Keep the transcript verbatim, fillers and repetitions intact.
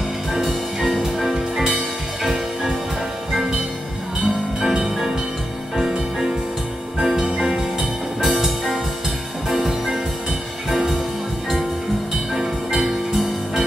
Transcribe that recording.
(no speech)